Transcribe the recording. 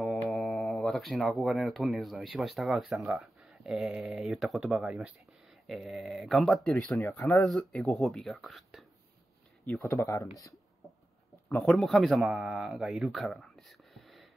私の憧れのとんねるずの石橋貴明さんが、言った言葉がありまして、頑張ってる人には必ずご褒美が来るという言葉があるんですよ。まあ、これも神様がいるからなんですよ。